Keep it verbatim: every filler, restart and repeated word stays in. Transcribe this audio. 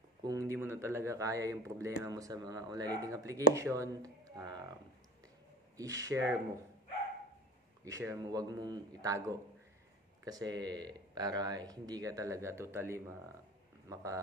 Kung hindi mo na talaga kaya yung problema mo sa mga online lending application, um, i-share mo. I-share mo, wag mong itago. Kasi para hindi ka talaga totally ma maka.